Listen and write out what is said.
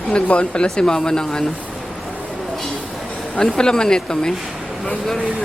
Nagbaon pala si mama ng ano. Ano pala man ito, may? Margarine.